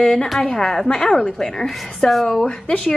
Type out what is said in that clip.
Then I have my hourly planner. So this year